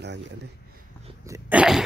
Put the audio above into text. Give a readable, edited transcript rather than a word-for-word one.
Lagi ade.